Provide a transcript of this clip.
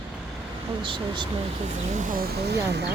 Alışveriş merkezinin olduğu yerler.